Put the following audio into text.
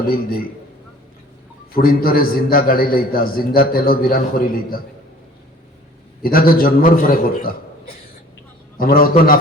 দলিল দেই, ফুড়িন্তরে জিন্দা গাড়ি লইতা, জিন্দা তেলও বিরান করি লইতা, এটা তো জন্মর পরে করতা। আমরা অত না।